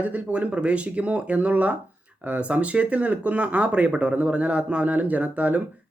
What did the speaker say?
പോലും പ്രവേശിക്കുമോ എന്നുള്ള സംശയത്തിൽ നിൽക്കുന്ന ആ പ്രിയപ്പെട്ടവർ എന്ന് പറഞ്ഞാൽ ആത്മാവിനാലും ജനത്താലും.